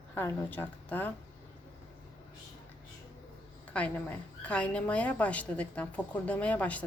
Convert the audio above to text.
Harlı ocakta kaynamaya başladıktan, fokurdamaya başladıktan.